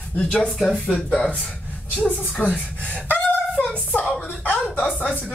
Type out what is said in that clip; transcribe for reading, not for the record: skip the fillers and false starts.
You just can't fake that. Jesus Christ. Anyway, from Saudi and that's.